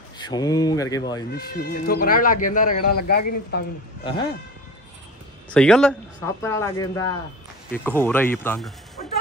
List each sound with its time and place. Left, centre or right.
0.2 s speech: centre
1.3 s speech: left
5.5 s speech: centre